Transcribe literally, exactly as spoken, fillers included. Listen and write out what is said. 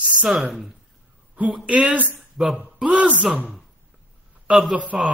Son, who is the bosom of the Father.